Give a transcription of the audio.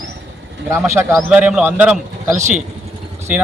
గ్రామ శాఖ ఆధ్వర్యంలో అందరం కలిసి.